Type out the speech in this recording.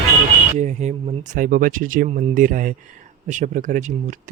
जे आहे साईबाबाचे जे मंदिर आहे, अशा प्रकारची मूर्ती.